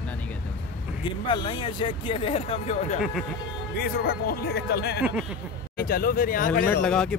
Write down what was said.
नहीं कहते उसे। गिम्बल नहीं है, चेक किए दे रहे अभी हो जाए। 20 रुपए कौन लेके चले हैं? चलो फिर यहाँ हेलमेट लगा के।